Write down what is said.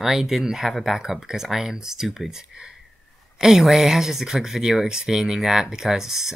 I didn't have a backup because I am stupid. Anyway, that's just a quick video explaining that because